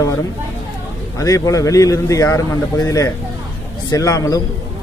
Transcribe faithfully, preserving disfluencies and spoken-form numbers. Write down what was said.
வரும். அதே போல வெளியிலிருந்து யாரும் அந்த பகுதியிலே செல்லாமலும்.